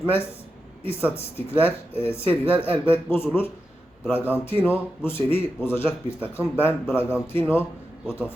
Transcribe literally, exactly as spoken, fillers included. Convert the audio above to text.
Bitmez. İstatistikler, e, seriler elbet bozulur. Bragantino bu seri bozacak bir takım. Ben Bragantino Botafogo.